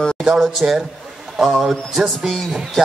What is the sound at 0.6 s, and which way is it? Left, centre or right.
Speech, centre.